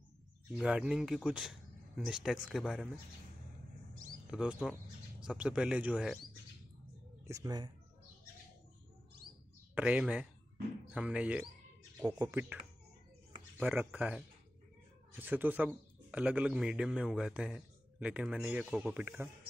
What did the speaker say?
Gardening की कुछ mistakes के बारे में। तो दोस्तों, सबसे पहले जो है इसमें ट्रे में हमने ये कोकोपिट भर रखा है। इससे तो सब अलग अलग मीडियम में उगाते हैं, लेकिन मैंने ये कोकोपिट का